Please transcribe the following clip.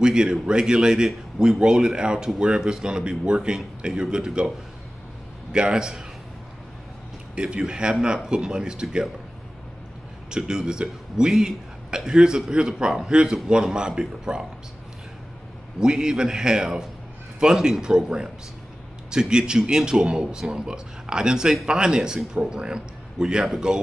We get it regulated. We roll it out to wherever it's going to be working, and you're good to go. Guys, if you have not put monies together to do this, here's a problem. Here's one of my bigger problems. We even have funding programs to get you into a mobile Slum Bus. I didn't say financing program where you have to go.